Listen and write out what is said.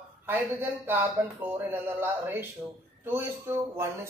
Hydrogen, carbon, chlorine എന്നുള്ള ratio 2:1.